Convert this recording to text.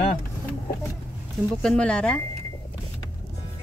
Tumbukun mo, Lara?